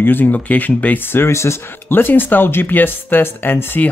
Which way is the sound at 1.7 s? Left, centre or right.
Left.